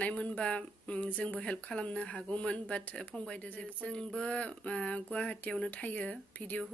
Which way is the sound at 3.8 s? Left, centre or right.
Left.